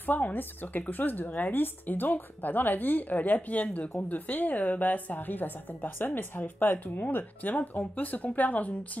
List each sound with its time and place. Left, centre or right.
0.0 s speech: left